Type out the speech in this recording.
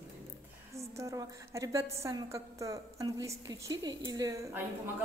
Здорово. А ребята сами как-то английский учили или? А им помогал.